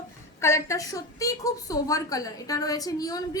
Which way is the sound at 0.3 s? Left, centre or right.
Centre.